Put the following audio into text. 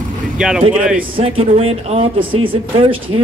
He's got away. Picking up his second win of the season, first here.